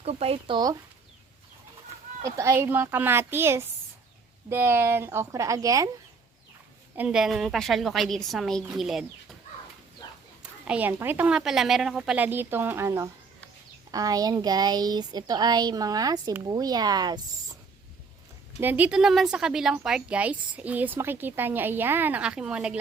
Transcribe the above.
Ko pa ito. Ito ay mga kamatis. Then, okra again. And then, pasyal ko kayo dito sa may gilid. Ayan, pakita ko nga pala, meron ako pala ditong ano. Ayan guys, ito ay mga sibuyas. Then, dito naman sa kabilang part guys, is makikita nyo, ayan, ang aking mga.